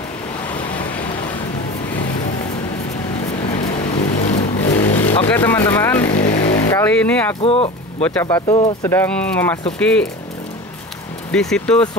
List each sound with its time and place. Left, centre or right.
3.4 s vehicle: left
4.7 s vehicle: centre
6.0 s vehicle: left
6.7 s speech: centre
7.4 s speech: left
8.0 s speech: centre
8.5 s speech: left
8.8 s speech: centre
11.3 s speech: centre